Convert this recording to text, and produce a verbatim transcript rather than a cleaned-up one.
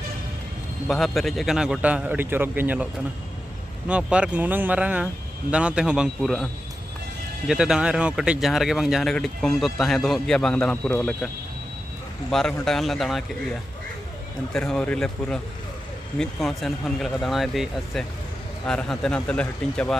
ᱵᱟᱦᱟ ᱯᱮᱨᱮᱡ ᱟᱠᱟᱱᱟ ᱜᱚᱴᱟ, ᱟᱹᱰᱤ ᱪᱚᱨᱚᱠ ᱜᱮ ᱧᱮᱞᱚᱜ ᱠᱟᱱᱟ। ᱱᱚᱣᱟ ᱯᱟᱨᱠ ᱱᱩᱱᱟᱹᱝ ᱢᱟᱨᱟᱝᱟ, ᱫᱟᱬᱟ ᱛᱮᱦᱚᱸ ᱵᱟᱝ ᱯᱩᱨᱟᱹᱜᱼᱟ। ᱡᱮᱛᱮ ᱫᱟᱬᱟᱭ ᱨᱮᱦᱚᱸ ᱠᱟᱹᱴᱤᱡ ᱡᱟᱦᱟᱸ ᱨᱮᱜᱮ ᱵᱟᱝ ᱡᱟᱦᱟᱸ ᱨᱮ ᱠᱟᱹᱴᱤᱡ ᱠᱚᱢ ᱫᱚ ᱛᱟᱦᱮᱸ ᱫᱚᱦᱚᱜ ᱜᱮᱭᱟ, ᱵᱟᱝ ᱫᱟᱬᱟ ᱯᱩᱨᱟᱹᱣ ᱞᱮᱠᱟ। ᱵᱟᱨ ᱜᱷᱚᱱᱴᱟ ᱜᱟᱱ ᱞᱮ ᱫᱟᱬᱟ ᱠᱮᱫ ᱜᱮᱭᱟ, ᱮᱱᱛᱮ ᱨᱮᱦᱚᱸ ᱟᱹᱣᱨᱤ ᱞᱮ ᱯᱩᱨᱟᱹ। ᱢᱤᱫ ᱠᱚᱬ ᱥᱮᱱ ᱠᱷᱚᱱ ᱜᱮᱞᱮ ᱫᱟᱬᱟ ᱤᱫᱤᱭᱮᱫᱼᱟ ᱥᱮ, ᱟᱨ ᱦᱟᱱᱛᱮ ᱱᱟᱛᱮ ᱞᱮ ᱦᱟᱹᱴᱤᱧ ᱪᱟᱵᱟ।